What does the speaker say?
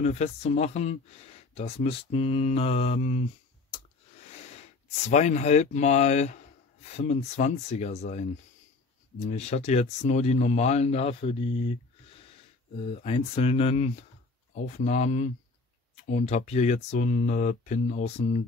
Festzumachen. Das müssten 2,5 mal 25er sein. Ich hatte jetzt nur die normalen da für die einzelnen Aufnahmen und habe hier jetzt so einen Pin aus dem